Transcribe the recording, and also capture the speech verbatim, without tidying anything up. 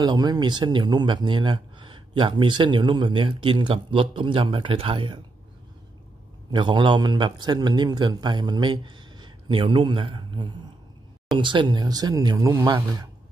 เราไม่มีเส้นเหนียวนุ่มแบบนี้นะ อยากมีเส้นเหนียวนุ่มแบบนี้กินกับรสต้มยำแบบไทยๆอ่ะ เดี๋ยวของเรามันแบบเส้นมันนิ่มเกินไปมันไม่ เหนียวนุ่มนะ ตรงเส้นเนี่ยเส้นเหนียวนุ่มมากเลย